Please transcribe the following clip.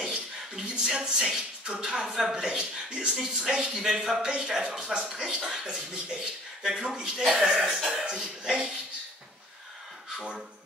Bin wie zerzecht, total verblecht. Mir ist nichts recht, die Welt verpecht, als ob's was brecht, dass ich mich echt. Wer klug ich denk, dass es sich recht schon.